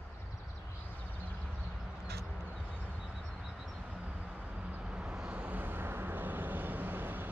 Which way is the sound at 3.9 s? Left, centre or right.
Centre.